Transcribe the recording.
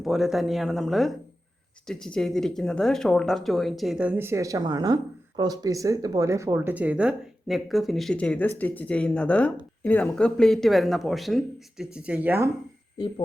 പോലെ തന്നെയാണ് നമ്മൾ സ്റ്റിച്ച് ചെയ്തിരിക്കുന്നത്. ഷോൾഡർ ജോയിൻ ചെയ്തതിന് ശേഷമാണ് ക്രോസ് പീസ് ഇതുപോലെ ഫോൾഡ് ചെയ്ത് നെക്ക് ഫിനിഷ് ചെയ്ത് സ്റ്റിച്ച് ചെയ്യുന്നത്. ഇനി നമുക്ക് പ്ലീറ്റ് വരുന്ന പോർഷൻ സ്റ്റിച്ച് ചെയ്യാം. ഈ